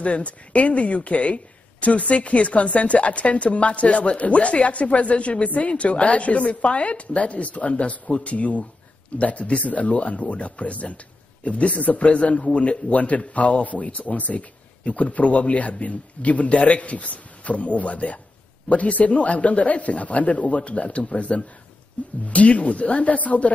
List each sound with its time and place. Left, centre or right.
0.0 s speech: left